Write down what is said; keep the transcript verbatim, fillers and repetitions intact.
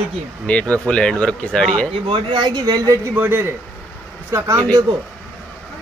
देखिए नेट में full handwork की साड़ी है। ये बॉर्डर आएगी, वेलवेट की बॉर्डर है, इसका काम देखो।